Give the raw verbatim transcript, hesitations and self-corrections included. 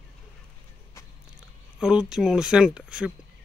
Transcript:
அறுபத்தி மூணு சென்ட் ஃபிஃப்.